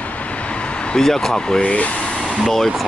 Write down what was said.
你遮看过路会看。